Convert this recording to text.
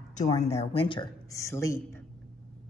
During their winter sleep.